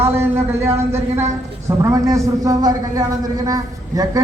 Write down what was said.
ఆలయంలో కళ్యాణం జరిగిన, సుబ్రహ్మణ్యేశ్వర స్వామి వారి కళ్యాణం జరిగిన, ఎక్కడ.